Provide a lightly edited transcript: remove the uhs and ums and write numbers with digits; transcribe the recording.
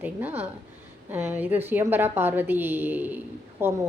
பார்த்திங்கன்னா இது சுயம்பரா பார்வதி ஹோமம்.